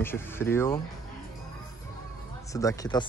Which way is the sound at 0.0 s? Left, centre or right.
Centre.